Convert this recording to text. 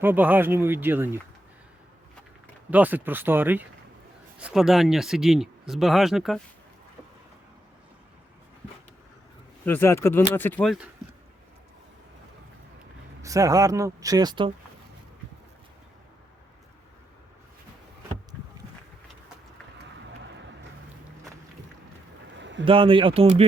По багажному відділенню. Досить просторий. Складання сидінь з багажника. Розетка 12 вольт. Все гарно, чисто. Даний автомобіль.